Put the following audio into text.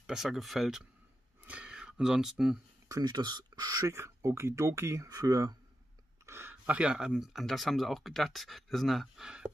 Besser gefällt. Ansonsten finde ich das schick. Okidoki für... Ach ja, an das haben sie auch gedacht. Das ist eine.